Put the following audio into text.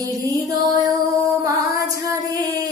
হৃদয় মাঝারে।